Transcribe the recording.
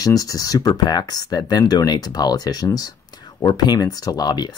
To super PACs that then donate to politicians, or payments to lobbyists.